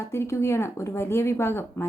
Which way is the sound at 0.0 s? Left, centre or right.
Left.